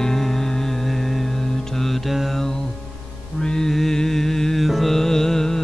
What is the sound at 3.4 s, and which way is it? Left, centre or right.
Music, centre.